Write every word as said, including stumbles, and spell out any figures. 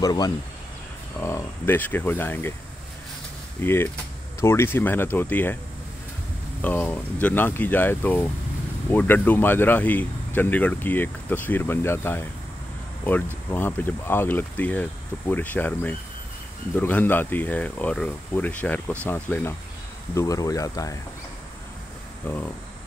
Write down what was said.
One देश के हो जाएंगे। ये थोड़ी सी मेहनत होती है, जो ना की जाए तो वो डड्डू माजरा ही चंडीगढ़ की एक तस्वीर बन जाता है। और वहाँ पे जब आग लगती है तो पूरे शहर में दुर्गंध आती है और पूरे शहर को सांस लेना दूभर हो जाता है।